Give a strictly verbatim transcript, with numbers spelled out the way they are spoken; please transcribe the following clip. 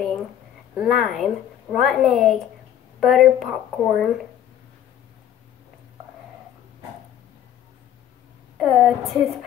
Lime, rotten egg, butter popcorn, uh, toothpaste.